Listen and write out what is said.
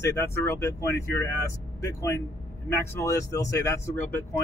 Say that's the real Bitcoin. If you were to ask Bitcoin maximalist, they'll say that's the real Bitcoin.